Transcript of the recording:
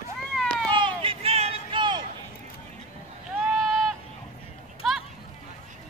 Get down, let's go.